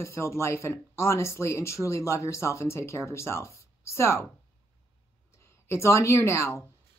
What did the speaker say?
Fulfilled life and honestly and truly love yourself and take care of yourself. So it's on you now.